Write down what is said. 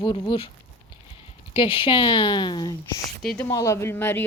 Vur, vur. Qəşəng. Dedim ala bilmərik.